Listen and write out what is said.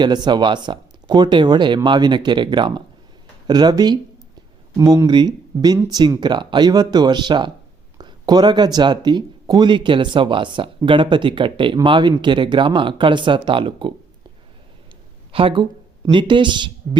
ಕೆಲಸ ವಾಸ, ಕೋಟೆಹೊಳೆ, ಮಾವಿನಕೆರೆ ಗ್ರಾಮ. ರವಿ ಮುಂಗ್ರಿ ಬಿನ್ ಚಿಂಕ್ರ, 50 ವರ್ಷ, ಕೊರಗ ಜಾತಿ, ಕೂಲಿ ಕೆಲಸ ವಾಸ, ಗಣಪತಿಕಟ್ಟೆ, ಮಾವಿನಕೆರೆ ಗ್ರಾಮ, ಕಳಸ ತಾಲೂಕು. ಹಾಗೂ ನಿತೇಶ್.